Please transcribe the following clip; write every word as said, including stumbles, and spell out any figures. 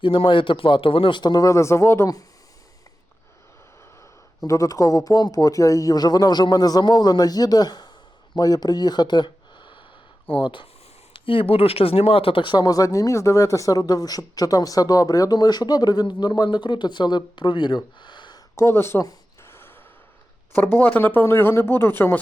І немає тепла. То вони встановили заводом додаткову помпу. От я її вже, вона вже в мене замовлена, їде, має приїхати. От. І буду ще знімати так само задній міст, дивитися, чи там все добре. Я думаю, що добре, він нормально крутиться, але провірю колесо. Фарбувати, напевно, його не буду в цьому.